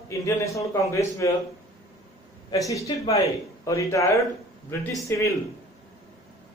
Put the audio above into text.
Indian National Congress were assisted by a retired British civil.